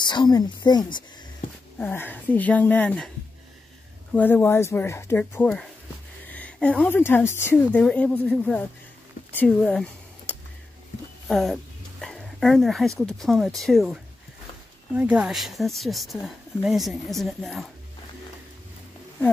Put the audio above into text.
So many things. These young men who otherwise were dirt poor. And oftentimes, too, they were able to earn their high school diploma, too. My gosh, that's just amazing, isn't it now?